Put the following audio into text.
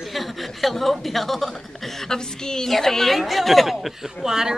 Hello, Bill, of skiing fame. Water.